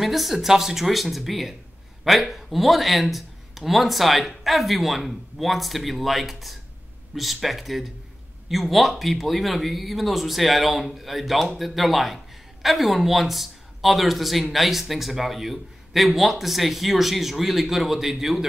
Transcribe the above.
This is a tough situation to be in, right? On one end, on one side, everyone wants to be liked, respected. You want people, even those who say I don't, they're lying. Everyone wants others to say nice things about you. They want to say he or she is really good at what they do.